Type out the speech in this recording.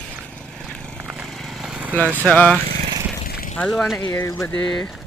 Plus હાલવાની એવી બધી.